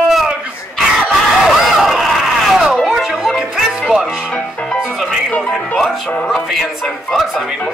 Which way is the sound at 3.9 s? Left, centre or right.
Centre.